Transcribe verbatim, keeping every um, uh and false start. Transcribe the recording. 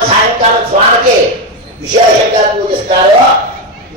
సాయంకాలం స్వామికి విశేషంగా పూజిస్తారు.